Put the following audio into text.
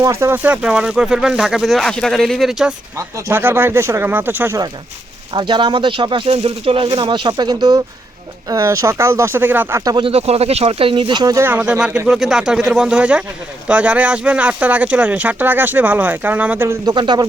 WhatsApp আছে, আপনারা order করে ফেলবেন। ঢাকার ভিতরে 80 টাকা ডেলিভারি চার্জ, ঢাকার বাইরে 150 টাকা, মাত্র 600 টাকা। আর যারা আমাদের শপে আসবেন দ্রুত চলে আসবেন। আমাদের শপটা কিন্তু সকাল 10টা থেকে রাত 8টা পর্যন্ত খোলা থাকে। সরকারি নির্দেশ অনুযায়ী আমাদের মার্কেটগুলো কিন্তু 8টার ভিতরে বন্ধ হয়ে যায়। তো যারাই আসবেন 8টার আগে চলে আসবেন, 7টার আগে আসলে ভালো হয়, কারণ আমাদের দোকানটা আবার।